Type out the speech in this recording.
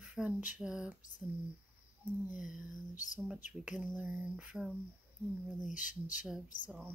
Friendships, and yeah, there's so much we can learn from in relationships. So.